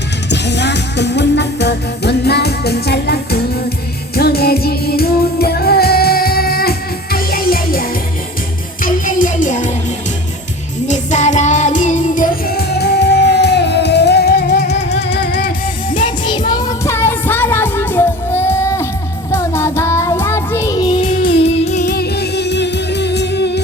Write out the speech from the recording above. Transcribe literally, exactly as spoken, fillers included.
잘났건 못났건 못났건 잘났건 정해진 운명. 아야야야 아야야야 내 사랑인데 맺지 못할 사랑이면 떠나가야지.